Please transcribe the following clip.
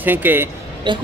Dicen que